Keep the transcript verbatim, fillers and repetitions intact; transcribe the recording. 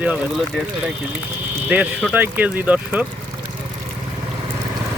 হবে? এগুলো দেড়শো টাকা কেজি। দেড়শোটাই কেজি দর্শক।